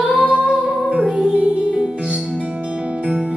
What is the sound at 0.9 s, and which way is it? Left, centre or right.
Music, right.